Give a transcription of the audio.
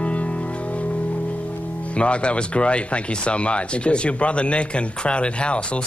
Mark, that was great. Thank you so much. Thank you. It's your brother Nick and Crowded House.